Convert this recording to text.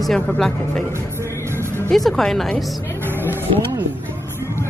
He's going for black, I think. These are quite nice. Which one?